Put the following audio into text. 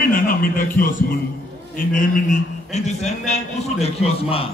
Na meda kiosk mu no, nnɛ mi ni. Nti sɛ nnɛ nso da kiosk mu a.